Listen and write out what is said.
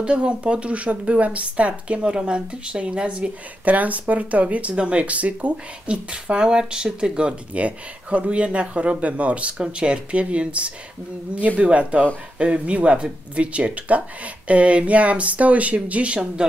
Zawodową podróż odbyłam statkiem o romantycznej nazwie Transportowiec do Meksyku i trwała 3 tygodnie. Choruję na chorobę morską, cierpię, więc nie była to miła wycieczka. Miałam $180.